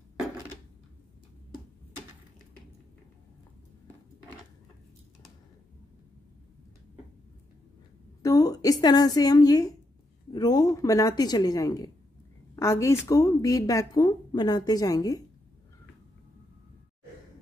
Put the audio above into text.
तो इस तरह से हम ये रो बनाते चले जाएंगे, आगे इसको बीड बैग को बनाते जाएंगे।